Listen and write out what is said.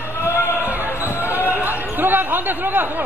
들어가, 가운데 들어가.